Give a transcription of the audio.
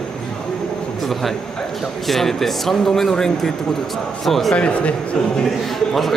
ちょっとはい、気合い入れて。 3度目の連携ってことですか。そうですね。 3回目ですね。まさか。